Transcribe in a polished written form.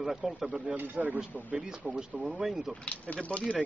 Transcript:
Raccolta per realizzare questo obelisco, questo monumento, e devo dire